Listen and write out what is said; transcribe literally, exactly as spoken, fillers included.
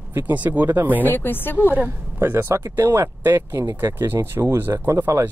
Fica insegura também, né? Fico insegura. Pois é, só que tem uma técnica que a gente usa. Quando eu falo a